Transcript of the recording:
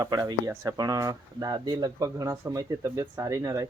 આપણે આવી ગયા છે, પણ દાદી લગભગ ઘણા સમયથી તબિયત સારી ન રહી.